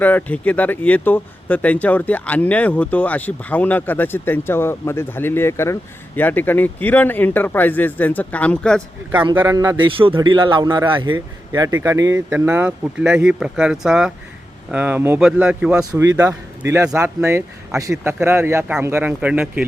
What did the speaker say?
ठेकेदार येतो तर त्यांच्यावरती अन्याय होतो अशी भावना कदाचित त्यांच्यामध्ये झालेली आहे. कारण या ठिकाणी किरण एंटरप्राइजेस त्यांचं कामकाज कामगारांना देशोधडीला लावणारं आहे. या ठिकाणी त्यांना कुठल्याही प्रकारचा मोबदला किंवा सुविधा दिल्या जात नाहीत अशी तक्रार या कामगारांकडनं केली.